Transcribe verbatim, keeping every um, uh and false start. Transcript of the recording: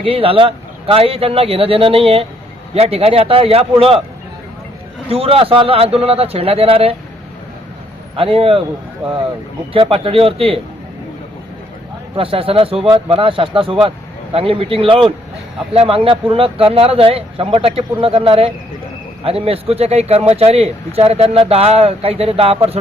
झालं, काही त्यांना घेणं देणं नाही आहे. या ठिकाणी आता यापुढं तीव्र असं आंदोलन आता छेडण्यात येणार आहे आणि अ, मुख्य पातळीवरती प्रशासनासोबत म्हणा, शासनासोबत चांगली मिटिंग लावून आपल्या मागण्या पूर्ण करणारच आहे, शंभर टक्के पूर्ण करणार आहे. आणि मेस्कोचे काही कर्मचारी बिचारे, त्यांना दहा काहीतरी दहा पर्सेंट.